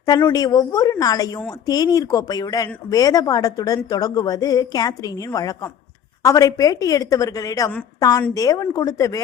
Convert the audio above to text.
தன்னுடைய ஒவ்வொரு நாளையும் தேநீர் கோப்பையுடன் வேத பாடத்துடன் தொடங்குவது கேத்ரீனின் வழக்கம். அவரை பேட்டி எடுத்தவர்களிடம் தான் தேவன் கொடுத்த